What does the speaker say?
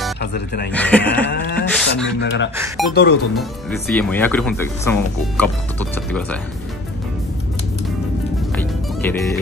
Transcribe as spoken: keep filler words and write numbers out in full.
外れてないんだよな、残念ながら。で、どれを取んの？で、次もうエアクリ本体そのままこうガッと取っちゃってください。はい、 OK。